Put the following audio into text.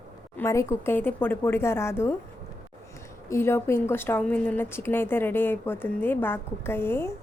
మరీ కుక్ అయితే పొడి పొడిగా రాదు. ఈలోపు ఇంకో స్టవ్ మీద ఉన్న చికెన్ అయితే రెడీ అయిపోతుంది, బాగా కుక్ అయ్యి.